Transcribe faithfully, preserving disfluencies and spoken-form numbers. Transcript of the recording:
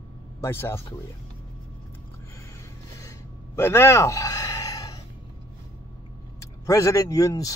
by South Korea. But now, President Yoon.